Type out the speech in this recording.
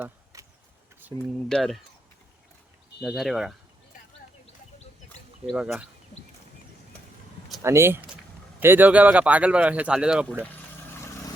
सुंदर नजारे बघा, हे बघा. आणि हे दोघं बघा, पागल बघा, हे चालले बघा पुढं.